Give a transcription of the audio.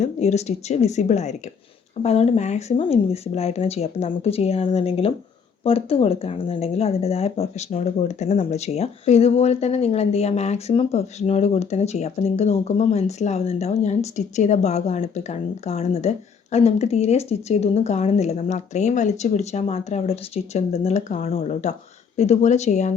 ഈ ഒരു stitch visible ആയിരിക്കും. അപ്പോൾ അതുകൊണ്ട് മാക്സിമം ഇൻവിസിബിൾ ആയിട്ട് തന്നെ ചെയ്യുക. അപ്പോൾ നമുക്ക് ചെയ്യുകയാണെന്നുണ്ടെങ്കിലും പുറത്ത് കൊടുക്കുകയാണെന്നുണ്ടെങ്കിലും അതിന്റേതായ പെർഫെക്ഷനോട് കൂടി തന്നെ നമ്മൾ ചെയ്യുക. അപ്പോൾ ഇതുപോലെ തന്നെ നിങ്ങൾ എന്ത് ചെയ്യുക, മാക്സിമം പെർഫെക്ഷനോട് കൂടി തന്നെ ചെയ്യുക. അപ്പോൾ നിങ്ങൾക്ക് നോക്കുമ്പോൾ മനസ്സിലാവുന്നുണ്ടാവും ഞാൻ സ്റ്റിച്ച് ചെയ്ത ഭാഗമാണ് ഇപ്പോൾ കാണുന്നത്. അത് നമുക്ക് തീരെ സ്റ്റിച്ച് ചെയ്തൊന്നും കാണുന്നില്ല. നമ്മൾ അത്രയും വലിച്ചു പിടിച്ചാൽ മാത്രമേ അവിടെ ഒരു സ്റ്റിച്ച് ഉണ്ടെന്നുള്ളത് കാണുള്ളൂ കേട്ടോ. അപ്പോൾ ഇതുപോലെ ചെയ്യാൻ.